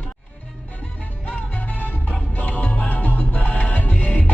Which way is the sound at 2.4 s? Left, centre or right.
Left.